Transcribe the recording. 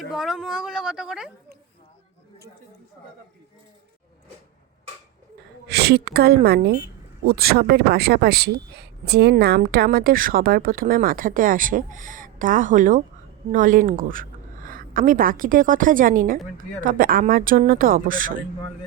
বড় মোয়াগুলো কত করে? শীতকাল মানে উৎসবের পাশাপাশি যে নামটা আমাদের সবার প্রথমে মাথাতে আসে তা হলো নলেন গুড়। আমি বাকিদের কথা জানি না, তবে আমার জন্য তো অবশ্যই।